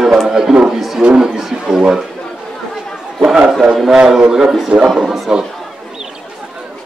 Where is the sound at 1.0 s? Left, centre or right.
Centre.